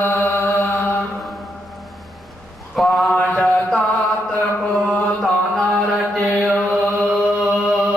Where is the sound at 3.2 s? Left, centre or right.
Centre.